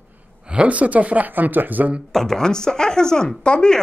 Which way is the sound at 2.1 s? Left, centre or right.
Centre.